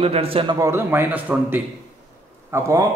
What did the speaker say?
அடிச்சா என்னப்பா வருது? -20. அப்போ.